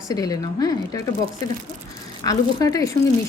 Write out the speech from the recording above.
ঢেলে নাও। হ্যাঁ, এটা একটা বক্সে ঢালো। আলু বোখারাটা এর সঙ্গে।